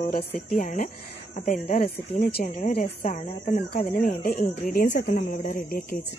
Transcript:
റെസിപ്പിയാണ്. അപ്പോൾ എന്താ റെസിപ്പി എന്ന് വെച്ചിട്ടുണ്ടെങ്കിൽ രസമാണ്. അപ്പോൾ നമുക്കതിന് വേണ്ട ഇൻഗ്രീഡിയൻസ് ഒക്കെ നമ്മളിവിടെ റെഡിയാക്കി വെച്ചിട്ടുണ്ട്.